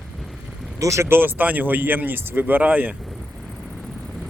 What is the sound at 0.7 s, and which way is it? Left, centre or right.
Speech, right.